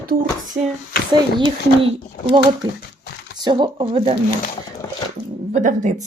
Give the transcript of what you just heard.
Турції. Це їхній логотип цього видавництва.